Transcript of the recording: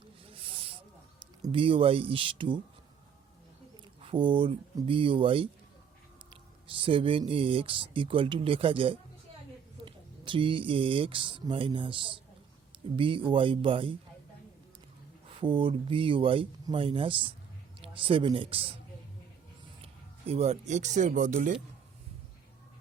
By is to 4 by 7 ax equal to লেখা যায় 3 ax minus by by 4 by minus 7 x। এবার এক্সের বদলে।